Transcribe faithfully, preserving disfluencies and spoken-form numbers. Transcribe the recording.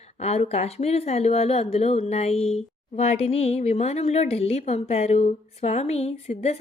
ఆరు కాశ్మీరు శాలువాలు అందులో ఉన్నాయి. వాటిని విమానంలో ఢిల్లీ పంపారు. స్వామి సిద్ధ.